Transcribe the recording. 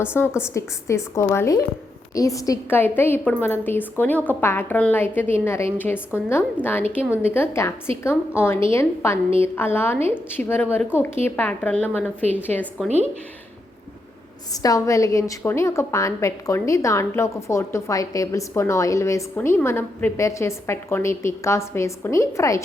కోసం ఒక స్టిక్స్ తీసుకోవాలి. ఈ స్టిక్ అయితే ఇప్పుడు మనం తీసుకొని ఒక ప్యాటర్న్లో అయితే దీన్ని అరేంజ్ చేసుకుందాం. దానికి ముందుగా క్యాప్సికమ్, ఆనియన్, పన్నీర్ అలానే చివరి వరకు ఒకే ప్యాటర్న్లో మనం ఫిల్ చేసుకొని స్టవ్ వెలిగించుకొని ఒక పాన్ పెట్టుకోండి. దాంట్లో ఒక 4 to 5 table spoon oil వేసుకుని మనం ప్రిపేర్ చేసి పెట్టుకొని టిక్కాస్ వేసుకుని ఫ్రై.